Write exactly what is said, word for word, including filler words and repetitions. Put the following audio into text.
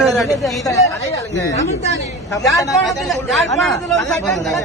யாழ்ப்பாணத்துல யாழ்ப்பாணத்துல ஒரு சட்டம்.